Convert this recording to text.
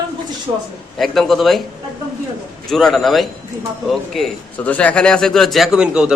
2500 আছে। একদম কত ভাই? একদম 2000। জোড়াটা না ভাই? জি, মাত্র। ওকে, তো দর্শক এখানে আছে একজোড়া জ্যাকোবিন কবুতর।